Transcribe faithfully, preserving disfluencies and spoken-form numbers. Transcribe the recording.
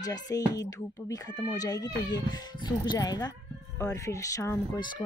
जैसे ही धूप भी ख़त्म हो जाएगी तो ये सूख जाएगा और फिर शाम को इसको।